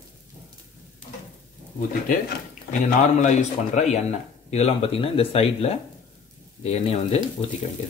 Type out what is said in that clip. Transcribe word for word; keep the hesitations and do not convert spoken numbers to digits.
ஊற்றிட்டு நீங்கள் நார்மலாக யூஸ் பண்ணுற எண்ணெய் இதெல்லாம் பார்த்தீங்கன்னா இந்த சைடில் இந்த எண்ணெயை வந்து ஊற்றிக்க வேண்டியது.